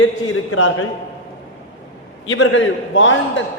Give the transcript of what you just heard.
இருக்கிறார்கள். இவர்கள் வாழ்ந்த